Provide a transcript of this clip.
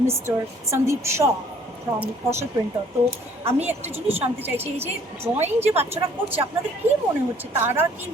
Mister Sandeep Shaw from Kaushal Printer. তো আমি একটা জিনিস জানতে চাইছি, এই যে ড্রয়িং যে বাচ্চারা করছে, আপনাদের কি মনে হচ্ছে তারা কি?